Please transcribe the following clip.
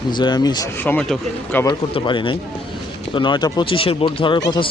যে আমি সময়টা কভার করতে পারি নাই। তো 9টা 25-এর বোট ধরার কথা।